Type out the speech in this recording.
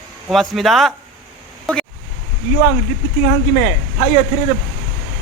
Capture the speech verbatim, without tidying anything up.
고맙습니다. 이왕 리프팅 한 김에 타이어 tread.